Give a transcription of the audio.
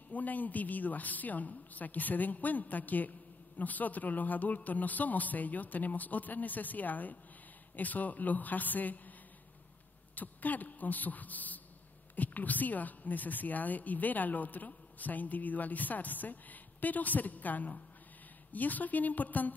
Una individuación, o sea, que se den cuenta que nosotros los adultos no somos ellos, tenemos otras necesidades, eso los hace chocar con sus exclusivas necesidades y ver al otro, o sea, individualizarse, pero cercano. Y eso es bien importante.